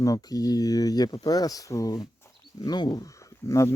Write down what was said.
ЄППС, ну, на